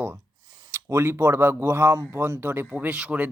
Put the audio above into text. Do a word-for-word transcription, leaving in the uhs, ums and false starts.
অলিপর বা গুহাভ্যন্তরে প্রবেশ করে।